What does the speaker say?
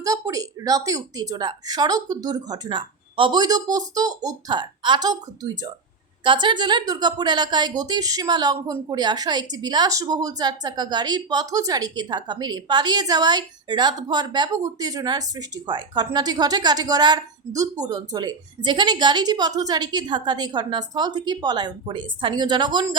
দুর্গাপুরে রাতে উত্তেজনা, সড়ক দুর্ঘটনা, অবৈধ পোস্ত উদ্ধার, আটক দুইজন। কাছাড় জেলার দুর্গাপুর এলাকায় গতির সীমা লঙ্ঘন করে আসা একটি বিলাসবহুল চার চাকা গাড়ি পথচারীকে ধাক্কা মেরে পালিয়ে যাওয়ায় রাতভর ব্যাপক উত্তেজনার সৃষ্টি হয়। ঘটনাটি ঘটে কাটিগড়ার দুধপুর অঞ্চলে, যেখানে গাড়িটি পথচারীকে ধাক্কা দিয়ে ঘটনাস্থল থেকে পলায়ন করে। স্থানীয় জনগণ।